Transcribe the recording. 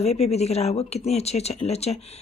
पे भी दिख रहा होगा कितनी अच्छे अच्छे।